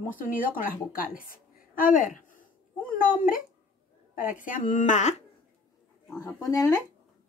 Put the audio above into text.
Hemos unido con las vocales. A ver, un nombre para que sea ma. Vamos a ponerle.